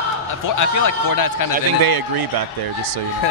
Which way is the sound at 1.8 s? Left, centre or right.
Right.